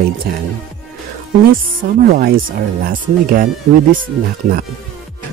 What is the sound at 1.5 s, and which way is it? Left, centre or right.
Speech, right.